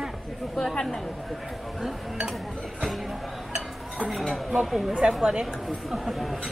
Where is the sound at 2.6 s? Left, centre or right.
Centre.